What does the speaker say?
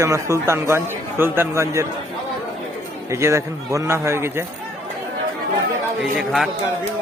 আমরা সুলতানগঞ্জের এই যে দেখেন বন্যা হয়ে গেছে, এই যে ঘাট।